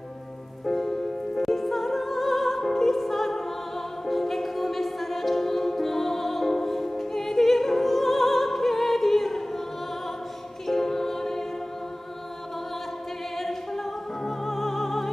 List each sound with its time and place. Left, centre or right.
0.7 s music: centre
10.7 s music: centre
14.2 s music: centre